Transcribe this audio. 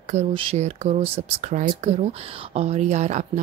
करो, शेयर करो, सब्सक्राइब करो और यार अपना।